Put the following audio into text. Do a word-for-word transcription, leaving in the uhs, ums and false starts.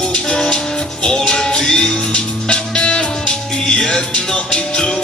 Voleti i jedno i drugo.